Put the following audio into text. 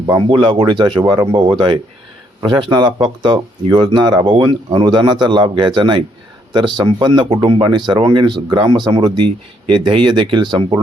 बांबू लागवडीचा शुभारंभ होत आहे. प्रशासनाला फक्त योजना राबवून अनुदानाचा लाभ घ्यायचा नाही, तर संपन्न कुटुंब आणि सर्वांगीण ग्रामसमृद्धी हे ध्येय देखील संपूर्ण.